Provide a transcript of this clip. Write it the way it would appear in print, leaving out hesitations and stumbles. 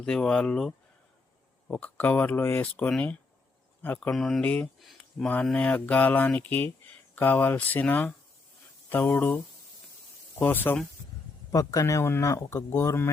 వాళ్ళు ఒక కవర్లో వేసుకొని అక్కడ నుండి మా అన్నయ్య గాలానికి కావాల్సిన తవుడు కోసం పక్కనే ఉన్న ఒక గవర్నమెంట్.